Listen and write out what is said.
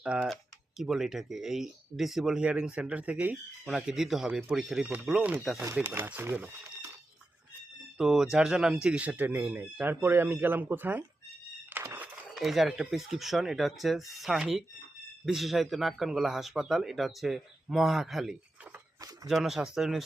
কি বলে এটাকে, এই disable hearing centre থেকেই ওনাকে দিতে হবে পরীক্ষার রিপোর্টগুলো, উনি তাছাড়া দেখবেন। আচ্ছা গেল। তো যার জন্য আমি চিকিৎসাটা নেই নাই। তারপরে আমি গেলাম কোথায়, এই যে আরেকটা প্রেসক্রিপশন, এটা হচ্ছে সাহিক বিশেষায়িত নাক কান গলা হাসপাতাল, এটা হচ্ছে মহাখালী জনস্বাস্থ্য।